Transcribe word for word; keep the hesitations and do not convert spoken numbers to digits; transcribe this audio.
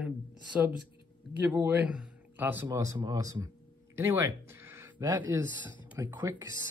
Subs giveaway. Awesome, awesome, awesome. Anyway, that is a quick